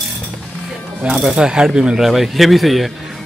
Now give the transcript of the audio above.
और यहाँ पे ऐसा हैट भी मिल रहा है भाई, ये भी सही है।